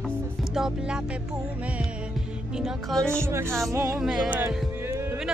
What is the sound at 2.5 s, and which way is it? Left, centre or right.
Speech, centre.